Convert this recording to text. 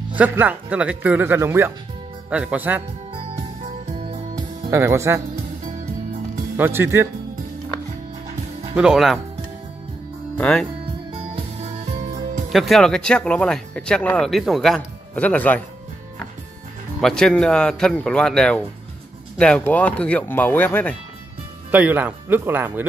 Rất nặng, tức là cái từ nó gần vào miệng. Ta phải quan sát. Ta phải quan sát. Nó chi tiết mức độ nào. Đấy. Tiếp theo là cái chép của nó bên này, cái chép nó là đít bằng gang và rất là dày. Và trên thân của loa đều có thương hiệu MOF hết này. Tây làm, Đức có làm, người Đức.